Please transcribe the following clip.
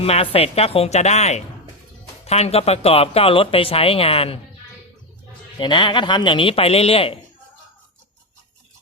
มาเสร็จก็คงจะได้ ท่านก็ประกอบก็เอารถไปใช้งาน เห็นนะก็ทำอย่างนี้ไปเรื่อยๆ